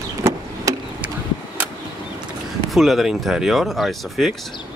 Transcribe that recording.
Full leather interior, Isofix.